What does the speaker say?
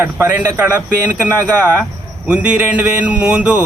12 కడ పేన్కనగా ఉంది రెండు వేన్ ముందు.